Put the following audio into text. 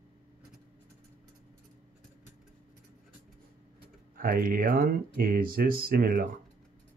Iron is similar.